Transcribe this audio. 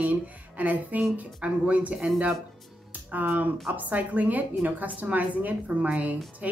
And I think I'm going to end up upcycling it, you know, customizing it for my taste.